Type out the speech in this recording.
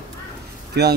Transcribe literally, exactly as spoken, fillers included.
기왕.